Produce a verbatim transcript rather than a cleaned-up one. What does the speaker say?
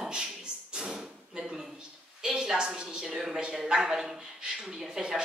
Schließt. Pff, mit mir nicht. Ich lasse mich nicht in irgendwelche langweiligen Studienfächer.